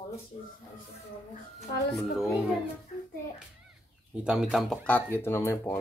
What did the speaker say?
Belum. Hitam-hitam pekat gitu namanya polos.